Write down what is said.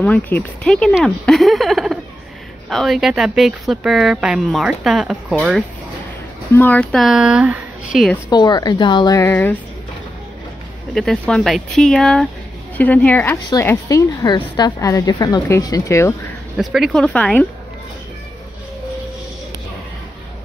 Someone keeps taking them. Oh, you got that big flipper by Martha, of course. Martha, she is $4. Look at this one by Tia. She's in here. Actually, I've seen her stuff at a different location too. It's pretty cool to find.